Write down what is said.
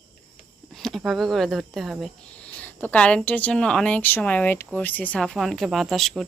এভাবে করে ধরতে হবে। তো কারেন্টের জন্য অনেক সময় ওয়েট করছি, সাফওয়ানকে বাতাস।